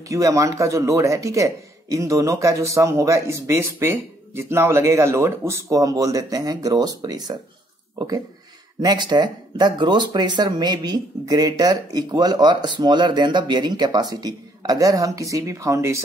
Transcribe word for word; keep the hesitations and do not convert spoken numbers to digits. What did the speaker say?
Q amount का जो load है, ठीक है, इन दोनों का जो सम होगा इस बेस पे जितना लगेगा लोड, उसको हम बोल देते हैं gross pressure. Okay, next है the gross pressure may be greater, equal or smaller than the bearing capacity. अगर हम किसी भी फाउंडेशन।